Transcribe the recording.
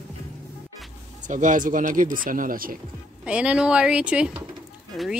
So guys, we're gonna give this another check. And you don't know what reach we?